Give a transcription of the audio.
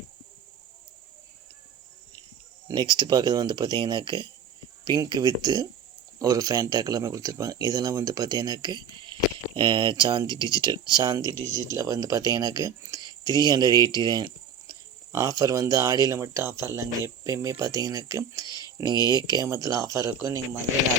Next பார்க்குறது வந்து பார்த்தீங்கன்னாக்க பிங்க் வித்து ஒரு ஃபேண்டா கலர்மே கொடுத்துருப்பாங்க. இதெல்லாம் வந்து பார்த்தீங்கன்னாக்க சாந்தி டிஜிட்டல். சாந்தி டிஜிட்டலில் வந்து பார்த்தீங்கன்னாக்க 389 ஆஃபர் வந்து ஆடியில் மட்டும் ஆஃபர் இல்லைங்க. எப்பயுமே பார்த்தீங்கன்னாக்க நீங்கள் ஏகேஎம்எத்தில் ஆஃபர் இருக்கும். நீங்கள் மதுரையில்.